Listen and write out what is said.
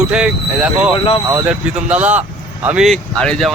উঠে এই দেখো আমাদের প্রীতম দাদা, আমি আর এই যে।